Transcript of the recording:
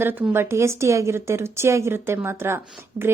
ತುಂಬ ಟೇಸ್ಟಿಯಾಗಿರುತ್ತೆ, ರುಚಿಯಾಗಿರುತ್ತೆ ಮಾತ್ರ.